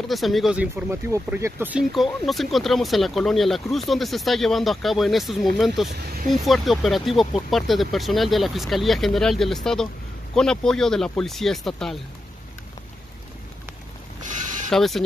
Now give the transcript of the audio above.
Tardes, amigos de Informativo Proyecto 5, nos encontramos en la colonia La Cruz, donde se está llevando a cabo en estos momentos un fuerte operativo por parte de personal de la Fiscalía General del Estado con apoyo de la Policía Estatal. Cabe señalar